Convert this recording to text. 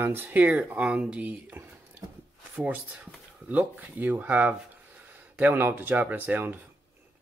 And here on the first look you have download the Jabra sound.